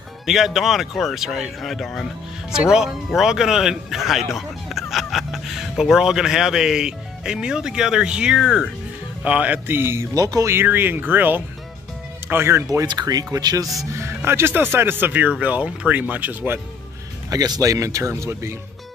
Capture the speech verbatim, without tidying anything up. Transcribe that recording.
You got Dawn, of course, right? Hi, Dawn. So we're all we're all gonna hi Dawn, but we're all gonna have a a meal together here uh, at the local eatery and grill out here in Boyds Creek, which is uh, just outside of Sevierville, pretty much is what I guess layman terms would be.